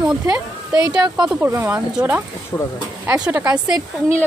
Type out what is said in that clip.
মধ্যে। তো এইটা কত পড়বে মা জোড়া? 100 টাকা। 100 টাকা। সেট নিলে।